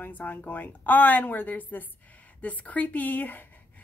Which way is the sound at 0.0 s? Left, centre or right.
Left.